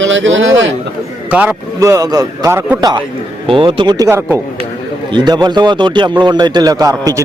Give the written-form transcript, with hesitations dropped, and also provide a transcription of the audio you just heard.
കറക്കുട്ടാ പോത്തുംകുട്ടി കറക്കും. ഇതേപോലത്തെ പോത്തുകുട്ടി നമ്മൾ കൊണ്ടുപോയിട്ടല്ലേ കറപ്പിച്ചിട്ട്.